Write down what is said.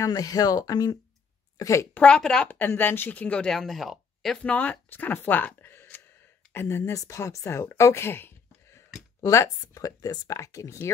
The hill. I mean, okay, prop it up and then she can go down the hill. If not, it's kind of flat. And then this pops out. Okay, let's put this back in here.